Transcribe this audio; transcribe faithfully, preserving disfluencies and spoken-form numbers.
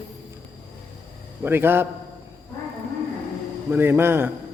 สวัสดีครับ มื้อนี้มา